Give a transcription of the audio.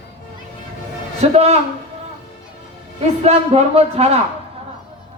সুতরাং ইসলাম ধর্ম ছাড়া।